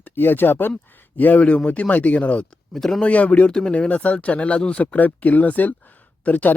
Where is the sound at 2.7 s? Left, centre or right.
Centre.